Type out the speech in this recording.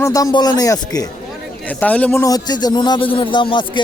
দাম বলে নেই আজকে, তাহলে মনে হচ্ছে যে নোনা বেগুনের দাম আজকে।